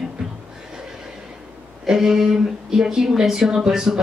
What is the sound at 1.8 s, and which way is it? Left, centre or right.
A woman's voice, centre.